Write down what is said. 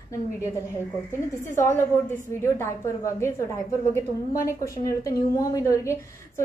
ನಾನು ವೀಡಿಯೋದಲ್ಲಿ ಹೇಳ್ಕೊಡ್ತೀನಿ. This is all about this video diaper ಬಗ್ಗೆ. ಸೊ ಡೈಪರ್ ಬಗ್ಗೆ ತುಂಬಾ ಕ್ವಶನ್ ಇರುತ್ತೆ ನ್ಯೂ ಮಾಮ್ ಇದ್ದವ್ರಿಗೆ. ಸೊ.